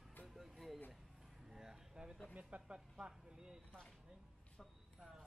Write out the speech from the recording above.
ដូចគ្នាយី។ តែវាទៅមានប៉ាត់ប៉ាត់ខ្លះវាលាយខ្លះនេះសុទ្ធតែ។